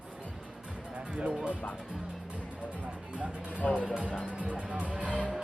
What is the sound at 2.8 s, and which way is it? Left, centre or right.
Speech, right.